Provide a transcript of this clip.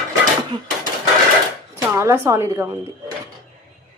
చాలా సాలిడ్గా ఉంది.